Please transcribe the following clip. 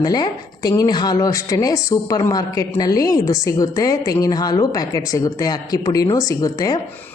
ಆಮೇಲೆ ತೆಂಗಿನ ಹಾಲು ಅಷ್ಟೇ, ಸೂಪರ್ ಮಾರ್ಕೆಟ್ನಲ್ಲಿ ಇದು ಸಿಗುತ್ತೆ. ತೆಂಗಿನ ಹಾಲು ಪ್ಯಾಕೆಟ್ ಸಿಗುತ್ತೆ, ಅಕ್ಕಿ ಪುಡಿನೂ ಸಿಗುತ್ತೆ.